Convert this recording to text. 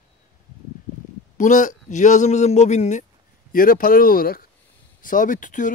Buna cihazımızın bobinini yere paralel olarak sabit tutuyoruz.